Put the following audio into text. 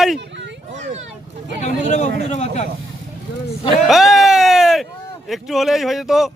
এই, একটু হলেই হয়ে যেত।